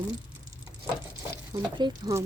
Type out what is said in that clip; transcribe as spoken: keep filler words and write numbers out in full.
หอมพริกหอม